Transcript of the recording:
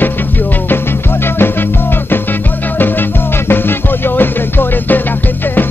Destrucción. Odio y rencor, odio y rencor, odio y rencor entre la gente.